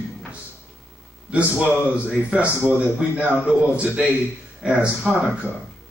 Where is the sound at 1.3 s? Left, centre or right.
Right.